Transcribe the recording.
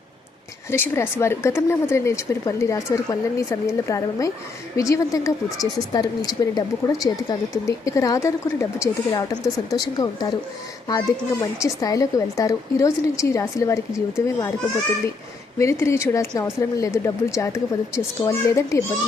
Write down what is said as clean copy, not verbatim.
వృషభ రాశి వారు గతంలో మొదలై నిలిచిపోయిన పనులు రాశి వారి పనులన్నీ ఈ సమయంలో ప్రారంభమై విజయవంతంగా పూర్తి చేసేస్తారు. నిలిచిపోయిన డబ్బు కూడా చేతికి అందుతుంది. ఇక రాదనుకున్న డబ్బు చేతికి రావడంతో సంతోషంగా ఉంటారు. ఆర్థికంగా మంచి స్థాయిలోకి వెళ్తారు. ఈ రోజు నుంచి ఈ రాశుల వారికి జీవితమే మారిపోబోతుంది. వెనుతిరిగి చూడాల్సిన అవసరం లేదు. డబ్బులు జాగ్రత్తగా పొదుపు చేసుకోవాలి, లేదంటే ఇబ్బందులు.